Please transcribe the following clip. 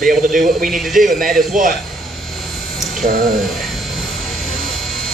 Be able to do what we need to do, and that is what? Turn.